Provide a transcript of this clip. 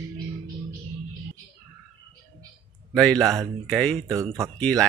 Đây là hình cái tượng Phật Di Lặc.